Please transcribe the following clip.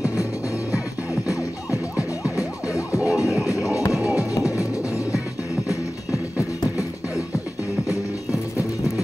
(no speech)